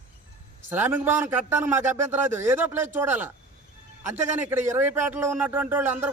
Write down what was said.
శ్రామిక భవనం కట్టడానికి మాకు అభ్యంతరం లేదు, ఏదో ప్లేస్ చూడాలా. అంతేగాని ఇక్కడ 20 పేటలో ఉన్నటువంటి వాళ్ళు అందరూ.